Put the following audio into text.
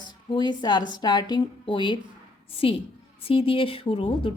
Which are starting with C, C দিয়ে শুরু।